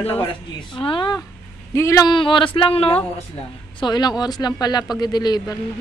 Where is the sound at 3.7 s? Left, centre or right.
Left.